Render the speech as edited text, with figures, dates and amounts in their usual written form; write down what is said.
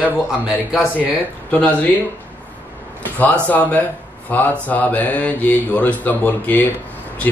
है वो अमेरिका से हैं। तो नाज़रीन, फ़ाद साहब हैं ये यूरो इस्तांबुल के।